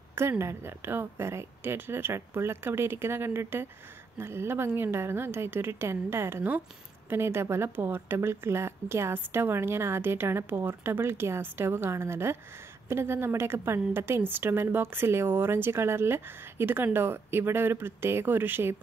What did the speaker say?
ഒക്കെ ഉണ്ടായിരുന്നു കേട്ടോ. വെറൈറ്റി ആയിട്ട് റെഡ് ബുള്ളൊക്കെ അവിടെ ഇരിക്കുന്ന കണ്ടിട്ട് നല്ല ഭംഗിയുണ്ടായിരുന്നു. അതായത് ഇതൊരു ടെന്റായിരുന്നു. പിന്നെ ഇതേപോലെ portable gas stove ആണ്. ഞാൻ ആദ്യമായിട്ടാണ് portable gas stove കാണുന്നത്. പിന്നെ ഇത് നമ്മുടെയൊക്കെ പണ്ടത്തെ ഇൻസ്ട്രുമെൻറ്റ് ബോക്സില്ലേ, ഓറഞ്ച് കളറിൽ, ഇത് കണ്ടോ, ഇവിടെ ഒരു പ്രത്യേക ഒരു ഷേപ്പ്.